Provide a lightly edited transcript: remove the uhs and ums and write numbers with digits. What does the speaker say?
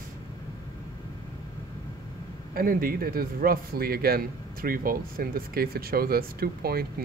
And indeed, it is roughly, again, 3 volts. In this case, it shows us 2.9.